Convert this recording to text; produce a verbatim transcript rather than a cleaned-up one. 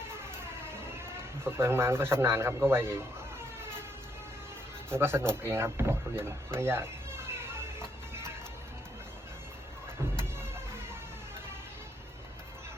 ฝึกไปมาก็ชำนาญครับก็ไวเอง มันก็สนุกเองครับปอกทุเรียนไม่ยาก